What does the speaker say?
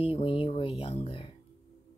When you were younger.